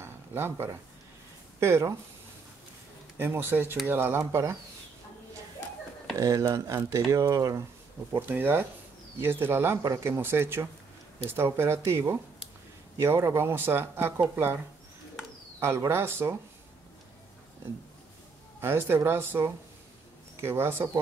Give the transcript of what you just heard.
Lámpara. Pero hemos hecho ya la lámpara en la anterior oportunidad y esta es la lámpara que hemos hecho, está operativo. Y ahora vamos a acoplar al brazo, a este brazo que va a soportar.